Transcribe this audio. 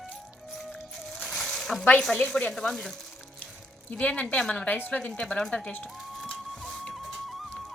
అబ్బాయి పల్లీల పొడి ఎంత బాగుంది చూడు. ఇదేంటంటే మనం రైస్లో తింటే భలే ఉంటుంది టేస్ట్.